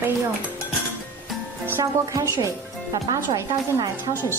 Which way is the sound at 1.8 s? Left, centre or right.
Right.